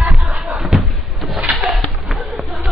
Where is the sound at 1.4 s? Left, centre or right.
Right.